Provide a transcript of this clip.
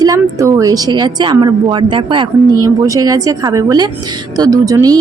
তো এসে গেছে আমার বর, দেখো এখন নিয়ে বসে গেছে খাবে বলে। তো দুজনেই।